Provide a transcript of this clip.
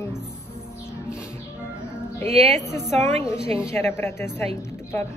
E esse sonho, gente, era pra ter saído do papel.